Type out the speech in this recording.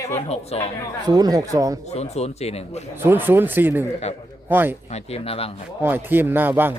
062 062 0041 0041 ครับ ห้อย หอยทีมหน้าบ้างครับ ห้อยทีมหน้าว่าง